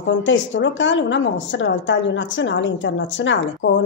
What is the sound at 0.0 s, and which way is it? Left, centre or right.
A woman's voice, left.